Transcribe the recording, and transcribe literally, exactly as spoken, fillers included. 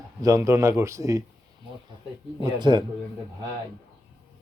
যন্ত্রণা করছি, বুঝছেন? ভাই।